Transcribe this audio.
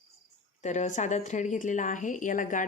तर साधा थ्रेड घेतलेला आहे, याला गाठ.